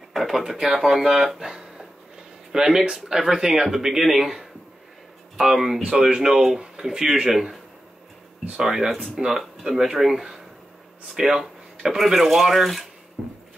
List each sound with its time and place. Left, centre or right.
0.1 s speech: centre
5.9 s speech: centre
8.5 s speech: centre
11.1 s a sound: centre
11.9 s speech: centre
13.2 s a sound: centre